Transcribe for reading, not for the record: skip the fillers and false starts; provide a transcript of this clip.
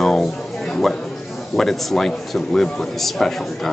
Know what it's like to live with a special guy.